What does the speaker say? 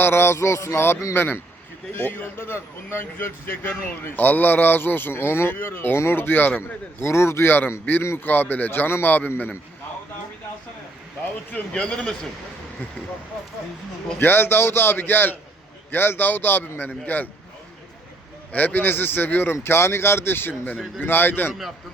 Razı olsun abim benim. Gittiğin yolda da bundan güzel çiçeklerin olur inşallah. Allah razı olsun. Onur duyarım. Gurur duyarım. Bir mukabele canım abim benim. Davutcuğum gelir misin? Gel Davut abi gel. Gel Davut abim benim gel. Hepinizi seviyorum. Kani kardeşim benim. Günaydın. Yorum yaptım.